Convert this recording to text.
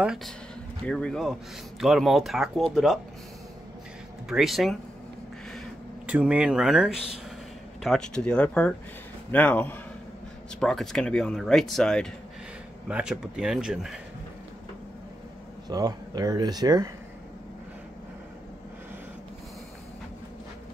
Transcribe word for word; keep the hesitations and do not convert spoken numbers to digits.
Here we go. Got them all tack welded up. The bracing, two main runners attached to the other part. Now, sprocket's gonna be on the right side, match up with the engine. So there it is here.